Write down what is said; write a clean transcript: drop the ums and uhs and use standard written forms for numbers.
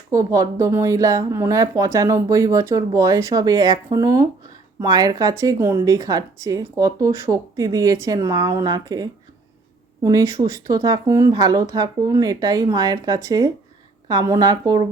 ভদ্রমহিলা, মনে হয় 95 বছর বয়স হবে, এখনও মায়ের কাছে গণ্ডি খাটছে। কত শক্তি দিয়েছেন মা ওনাকে। উনি সুস্থ থাকুন, ভালো থাকুন, এটাই মায়ের কাছে কামনা করব।